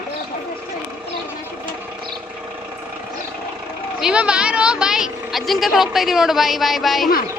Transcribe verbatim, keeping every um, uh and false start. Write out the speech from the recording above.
ಭೀಮಾ ಬಾರೋ, ಬಾಯ್. ಅಜ್ಜನ್ ಕರ್ಕೊಂಡು ಹೋಗ್ತಾ ಇದೀವಿ ನೋಡು. ಬಾಯ್ ಬಾಯ್ ಬಾಯ್.